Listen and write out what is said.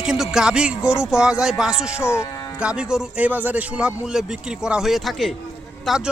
কিন্তু গাভী গরু পাওয়া যায়, বাছুর সহ গাভী গরু এই বাজারে সুলভ মূল্যে বিক্রি করা হয়ে থাকে। তার জন্য।